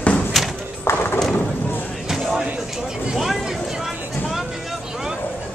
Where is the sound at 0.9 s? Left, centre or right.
Left.